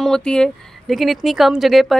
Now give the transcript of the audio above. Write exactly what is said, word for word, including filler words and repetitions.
होती है, लेकिन इतनी कम जगह पर।